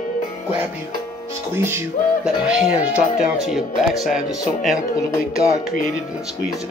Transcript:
Grab you, squeeze you, let my hands drop down to your backside. It's so ample the way God created and squeezed it.